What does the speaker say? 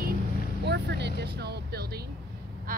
Or for an additional building.